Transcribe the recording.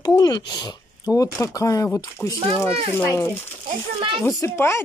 Полнен. Вот такая вот вкуснятина. Высыпай.